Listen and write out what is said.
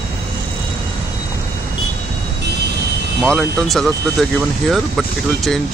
Mall entrance as of today they're given here, but it will change.